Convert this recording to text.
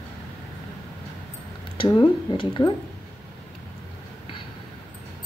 2, very good.